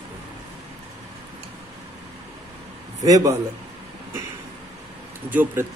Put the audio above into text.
वह बालक जो